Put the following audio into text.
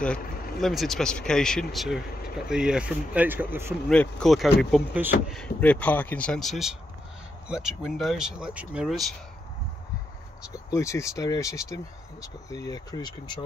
Limited specification, so it's got the front and rear colour-coded bumpers, rear parking sensors, electric windows, electric mirrors. It's got Bluetooth stereo system. It's got the cruise control.